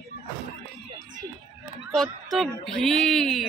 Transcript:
কত ভিড়।